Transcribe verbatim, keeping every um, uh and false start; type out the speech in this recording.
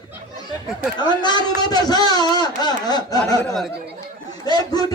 আমার নানি বলতেছে এই গুটি।